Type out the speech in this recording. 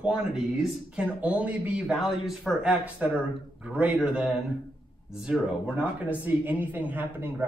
Quantities can only be values for x that are greater than 0. We're not going to see anything happening.